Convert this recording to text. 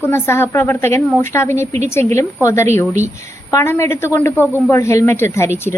സഹപ്രവർത്തകൻ മോഷ്ടാവിനെ പിടിച്ചെങ്കിലും കൊതറിയോടി. പണമെടുത്തുകൊണ്ടുപോകുമ്പോൾ helmet ധരിച്ചിരുന്നു.